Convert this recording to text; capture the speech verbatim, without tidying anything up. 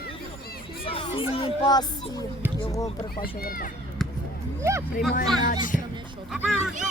Сильний пас, і його перехвачує вратар. Приймає м'яч.